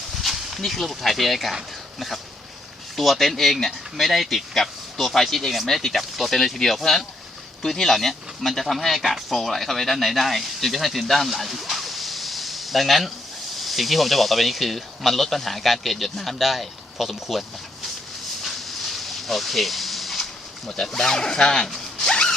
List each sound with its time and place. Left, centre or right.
0.2 s speech: centre
18.4 s a sound: centre
20.7 s speech: centre
21.9 s zipper: left